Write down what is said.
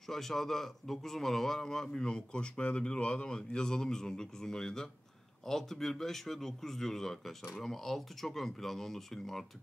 Şu aşağıda 9 numara var ama bilmiyorum, koşmaya da bilir o at ama yazalım biz onu, 9 numarayı da. 6, 1, 5 ve 9 diyoruz arkadaşlar. Ama 6 çok ön planda, onu da söyleyeyim artık.